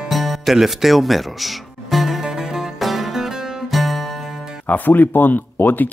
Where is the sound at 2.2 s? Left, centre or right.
Centre.